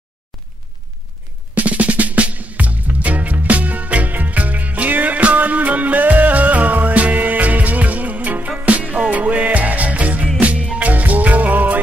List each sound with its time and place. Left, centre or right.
1.5 s music: right